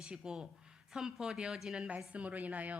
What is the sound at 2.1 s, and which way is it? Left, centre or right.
Speech, right.